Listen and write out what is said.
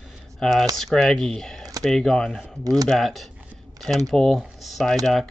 Scraggy, Bagon, Woobat, Temple, Psyduck,